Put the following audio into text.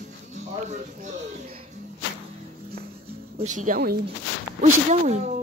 Where's she going? Where's she going?